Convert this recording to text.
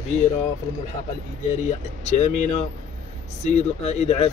كبيرة في الملحقه الإدارية الثامنة. السيد القائد.